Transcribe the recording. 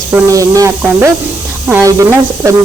Spoon ಎಣ್ಣೆ ಹಾಕ್ಕೊಂಡು ಇದನ್ನು ಒಂದು.